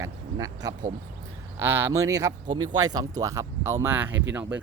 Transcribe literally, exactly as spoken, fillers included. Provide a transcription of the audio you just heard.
กันนะครับผม อ่ามื้อนี้ครับผมมีควายสองตัวครับเอามาให้พี่น้องเบิ่ง